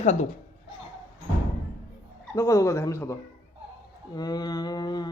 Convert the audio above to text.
Khat do. Nako do, hamis khat do.